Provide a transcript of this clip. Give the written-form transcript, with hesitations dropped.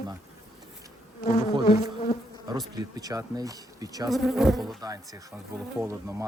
Повиходив розплід печатний під час холоданці, що у нас було холодно.